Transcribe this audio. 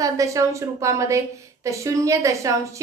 दशांश रूपामध्ये, तर 0.